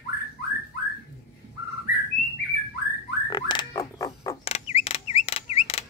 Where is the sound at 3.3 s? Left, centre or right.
Centre.